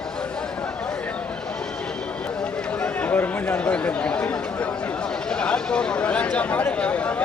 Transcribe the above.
இவர் மூஞ்சி அந்த.